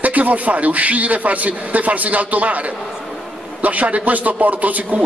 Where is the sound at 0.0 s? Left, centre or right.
Right.